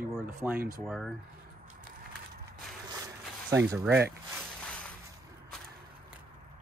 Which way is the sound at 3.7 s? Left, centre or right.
Centre.